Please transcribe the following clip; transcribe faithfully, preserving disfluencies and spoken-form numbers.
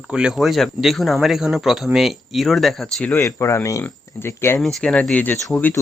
করলে হয়ে যাবে। দেখুন, আমার এখানে প্রথমে ইরোর দেখাচ্ছিল, এরপর আমি যে ক্যাম স্ক্যানার দিয়ে যে ছবি।